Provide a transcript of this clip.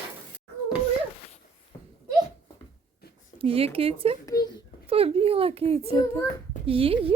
Є киця? Побігла киця. Так. Є.